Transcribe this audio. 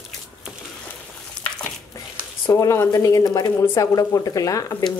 சோளம் வந்து நீங்கள் இந்த மாதிரி முழுசாக கூட போட்டுக்கலாம். அப்படி.